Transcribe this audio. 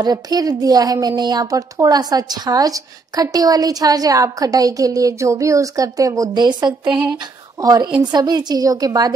और फिर दिया है मैंने यहाँ पर थोड़ा सा छाछ, खट्टी वाली छाछ है, आप खटाई के लिए जो भी यूज करते हैं वो दे सकते हैं। और इन सभी चीजों के बाद।